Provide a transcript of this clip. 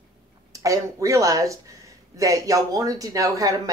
and realized that y'all wanted to know how to